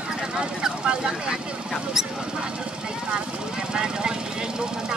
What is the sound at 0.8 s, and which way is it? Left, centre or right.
Speech, right.